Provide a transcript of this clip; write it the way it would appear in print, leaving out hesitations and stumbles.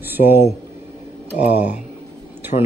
So turn.